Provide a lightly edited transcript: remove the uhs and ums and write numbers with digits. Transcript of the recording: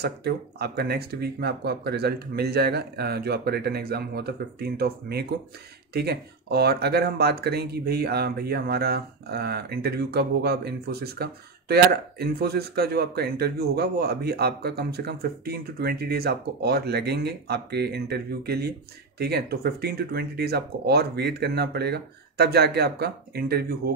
सकते हो। आपका नेक्स्ट वीक में आपको आपका रिजल्ट मिल जाएगा, जो आपका रिटन एग्जाम हुआ था 15 मई को, ठीक है। और अगर हम बात करें कि भाई भैया हमारा इंटरव्यू कब होगा अब इन्फोसिस का, तो यार इन्फोसिस का जो आपका इंटरव्यू होगा वो अभी आपका कम से कम 15 to 20 days आपको और लगेंगे आपके इंटरव्यू के लिए, ठीक है। तो 15 to 20 days आपको और वेट करना पड़ेगा, तब जाके आपका इंटरव्यू होगा।